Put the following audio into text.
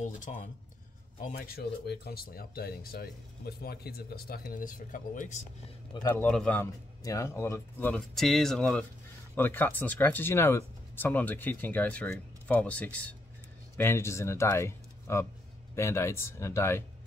All the time. I'll make sure that we're constantly updating. So if my kids have got stuck into this for a couple of weeks, we've had a lot of you know, a lot of tears and a lot of cuts and scratches. You know, sometimes a kid can go through 5 or 6 bandages in a day, Band-Aids in a day.